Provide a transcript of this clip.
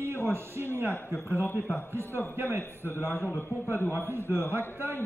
Chignac, présenté par Christophe Gametz de la région de Pompadour, un fils de Ragtime.